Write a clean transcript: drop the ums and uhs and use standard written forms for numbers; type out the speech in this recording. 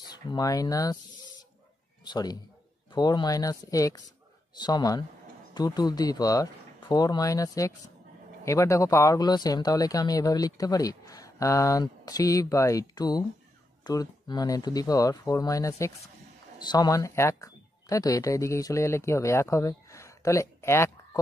Minus, sorry, four minus x সমান two to the power four minus x। এবার দেখো, পাওয়ারগুলো same, তাহলে কি আমি এভাবে লিখতে পারি? Three by two two মানে to the power four minus x সমান এক, তাই তো? এটা এদিকে চলে গেলে কী হবে? এক হবে। তাহলে এক।